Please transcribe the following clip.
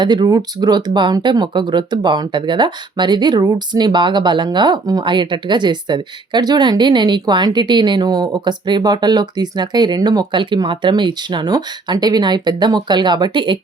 అది roots growth బావుంటే మొక్క గ్రోత్ బావుంటది గదా! మరి ఇది రూట్స్ని బాగా బలంగా అయ్యేటట్టుగా చేస్తది. ఇక్కడ చూడండి, నేను ఈ క్వాంటిటీ నేను ఒక స్ప్రే బాటిల్లోకి తీసినాక ఈ 2 మొక్కలకి మాత్రమే ఇచ్చినాను. అంటే ఇవి నాయి పెద్ద మొక్కలు కాబట్టి.